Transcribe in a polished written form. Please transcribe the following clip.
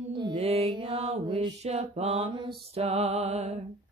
Day I'll wish upon a star.